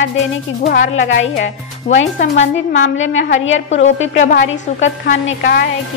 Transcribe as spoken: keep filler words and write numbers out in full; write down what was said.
देने की गुहार लगाई है। वहीं संबंधित मामले में हरिहरपुर ओपी प्रभारी सुकत खान ने कहा है कि।